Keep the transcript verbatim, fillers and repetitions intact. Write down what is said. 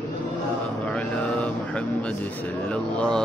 على محمد صلى الله.